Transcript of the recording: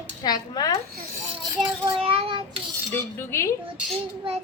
ঠাকমা। ডুগডুগি।